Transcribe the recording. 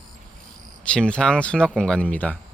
침상 수납 공간입니다.